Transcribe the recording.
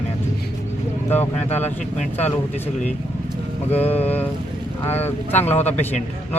दवाखान्यात आला, ट्रीटमेंट चालू होती सगळी. मग चांगला होता पेशंट.